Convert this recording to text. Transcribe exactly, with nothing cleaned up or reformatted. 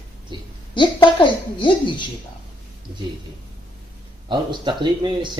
जी। एक टका ये दीजिएगा। जी जी। और उस तकरीब में।